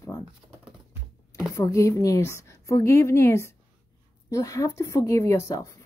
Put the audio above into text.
One. And forgiveness. Forgiveness. You have to forgive yourself.